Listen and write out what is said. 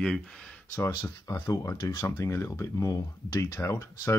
So I thought I'd do something a little bit more detailed. So